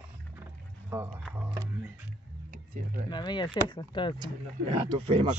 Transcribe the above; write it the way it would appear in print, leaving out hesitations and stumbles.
Ajá, La mía sí es costosa. Mira tu firma.